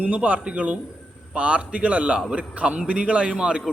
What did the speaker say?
മൂന്ന് പാർട്ടികളും പാർട്ടികളല്ല, അവർ കമ്പനികളായി.